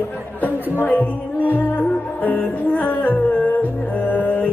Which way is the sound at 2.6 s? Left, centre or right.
Left.